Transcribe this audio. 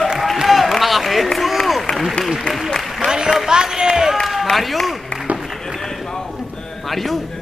No me hagas esto. Mario, padre. Mario. Mario.